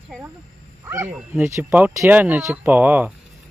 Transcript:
Nws tsis paub thiab nws tsis pom.